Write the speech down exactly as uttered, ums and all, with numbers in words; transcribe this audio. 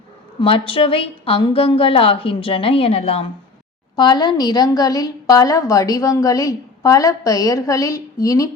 மற்றவை அங்கங்களாகின்றன எனலாம். பல நிறங்களில், பல வடிவங்களில், பல பெயர்களில் இனிப்.